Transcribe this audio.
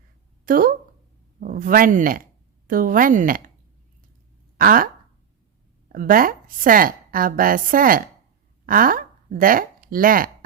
து வன் துவன். அ ப ச அபச. அ த ல.